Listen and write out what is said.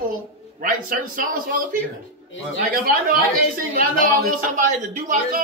Write certain songs for other people. Yeah. Like if I know I can't sing, but I know I want somebody to do my song.